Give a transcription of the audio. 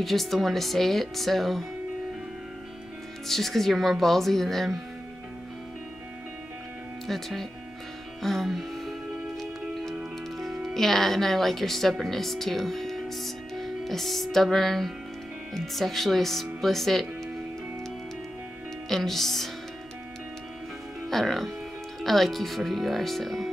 You're just the one to say it, so it's just because you're more ballsy than them. That's right. Yeah, and I like your stubbornness too. It's as stubborn and sexually explicit and just, I don't know. I like you for who you are, so.